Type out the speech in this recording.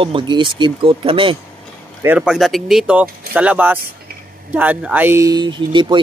Mag-i-skim coat kami. Pero pagdating dito, sa labas, dyan ay hindi po.